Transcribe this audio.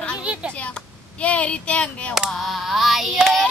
Yeri tenge wa.